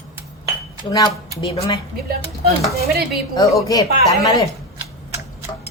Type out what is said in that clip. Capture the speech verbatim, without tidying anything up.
ลูกนาวบีบแล้วไหม บีบแล้วเออยังไม่ได้บีบ เออโอเคตำมาเลย